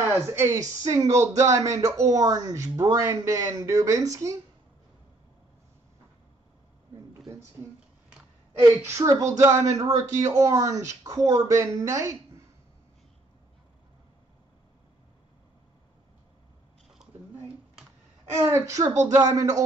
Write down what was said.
Has a single diamond orange Brandon Dubinsky. A triple diamond rookie orange Corbin Knight. And a triple diamond